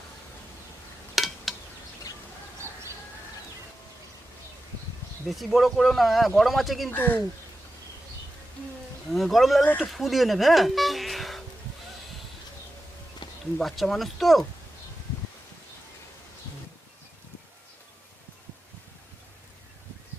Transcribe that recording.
বেশি বড় করো না, হ্যাঁ, গরম আছে কিন্তু। হ্যাঁ, গরম লাগলে একটু ফু দিয়ে নেবে। হ্যাঁ, তুমি বাচ্চা মানুষ তো।